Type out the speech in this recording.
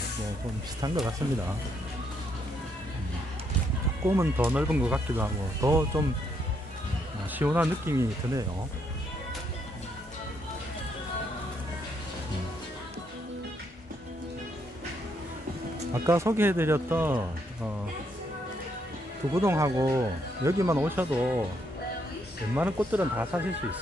뭐 좀 비슷한 것 같습니다. 조금은 더 넓은 것 같기도 하고 더 좀 시원한 느낌이 드네요. 아까 소개해드렸던 두구동하고 여기만 오셔도 웬만한 꽃들은 다 사실 수 있습니다.